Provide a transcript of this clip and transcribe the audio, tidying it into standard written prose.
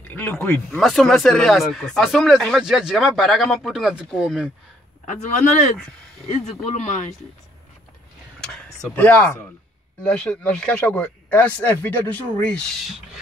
Liquid. Masumu ya serious. Asumu lebyi nga jikajika mabaraka Maputo nga byi kumi. A byi vona lebyi i byikulu manje lebyi. Yeah. Leswi na swi hlaya swa ku essa vida dos rich.